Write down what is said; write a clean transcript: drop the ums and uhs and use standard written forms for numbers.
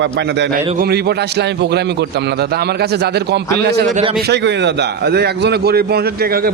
বায়না দেয় না। এরকম রিপোর্ট আসলে আমি প্রোগ্রামই করতাম না দাদা। আমার কাছে যাদের কমপ্লেন আসে তাদের আমি ব্যবসায়ী করি না দাদা, একজনে গরিব মানুষের টাকা।